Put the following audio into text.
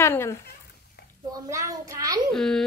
กัน รวมร่างกัน